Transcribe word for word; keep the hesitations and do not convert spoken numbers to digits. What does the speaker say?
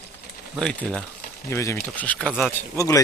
No i tyle. Nie będzie mi to przeszkadzać. W ogóle.